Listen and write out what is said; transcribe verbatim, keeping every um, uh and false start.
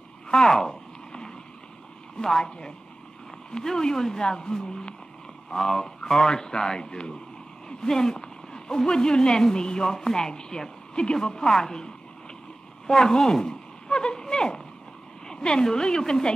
How? Roger, do you love me? Of course I do. Then would you lend me your flagship to give a party? For whom? For the Smiths. Then, Lulu, you can take